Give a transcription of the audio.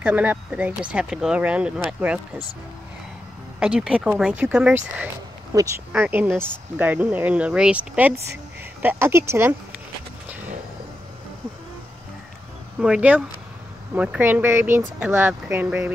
Coming up that I just have to go around and let grow because I do pickle my cucumbers, which aren't in this garden, they're in the raised beds, but I'll get to them. More dill, more cranberry beans. I love cranberry.